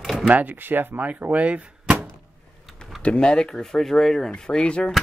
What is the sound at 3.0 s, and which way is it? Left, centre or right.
Speech, centre.